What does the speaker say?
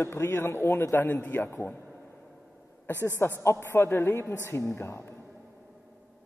Zelebrieren ohne deinen Diakon. Es ist das Opfer der Lebenshingabe.